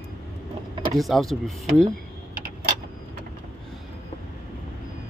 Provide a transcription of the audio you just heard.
This has to be free.